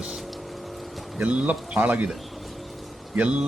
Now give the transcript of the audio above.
ಎಲ್ಲ ಹಾಳಾಗಿದೆ ಎಲ್ಲ.